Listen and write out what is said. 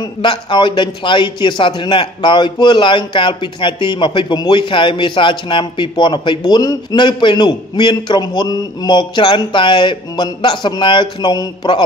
ដាក់ឲ្យដេញថ្លៃជាសាធារណៈដោយធ្វើឡើងកាលពីថ្ងៃទី26ខែមេសាឆ្នាំ2024នៅពេលនោះមានក្រុមហ៊ុនមកច្រើនតែមិនដាក់សំណើក្នុងប្រអប់។